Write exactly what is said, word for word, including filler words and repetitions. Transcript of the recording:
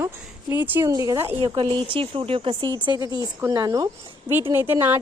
Lychee ఉంది కదా, ఈ యొక్క లీచీ ఫ్రూట్ యొక్క సీడ్స్ అయితే తీసుకున్నాను. వీటిని అయితే నాటి.